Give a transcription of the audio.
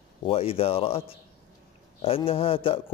وإذا رأت أنها تأكل.